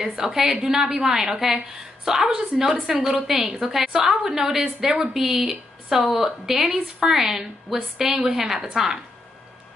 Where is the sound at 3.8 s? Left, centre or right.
Centre.